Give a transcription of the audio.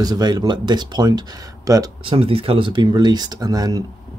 Available at this point, but some of these colours have been released and then